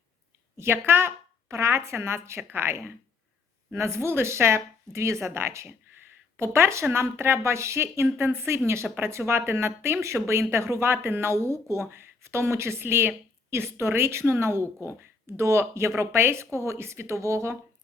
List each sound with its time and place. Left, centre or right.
0.5 s a woman's voice: right
1.5 s a woman's voice: right